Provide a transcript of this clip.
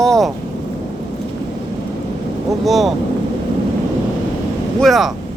뭐야?